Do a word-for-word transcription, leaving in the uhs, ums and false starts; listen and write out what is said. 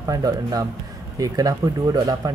Tiga perpuluhan enam. Okey, kenapa dua perpuluhan lapan?